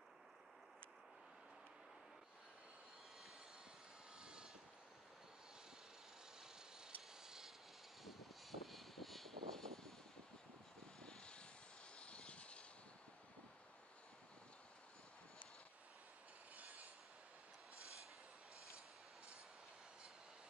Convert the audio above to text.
(no speech)